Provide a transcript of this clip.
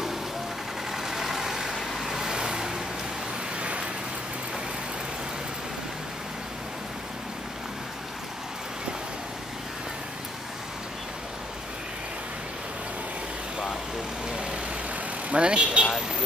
Mana nih?